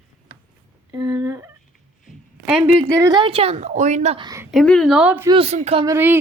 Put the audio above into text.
Yani en büyükleri derken oyunda. Emir, ne yapıyorsun kamerayı?